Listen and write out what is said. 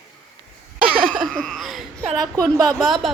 সারাক্ষণ বাবা।